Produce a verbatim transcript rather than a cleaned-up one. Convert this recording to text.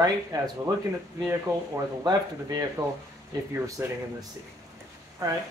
Right as we're looking at the vehicle, or the left of the vehicle if you were sitting in the seat. All right.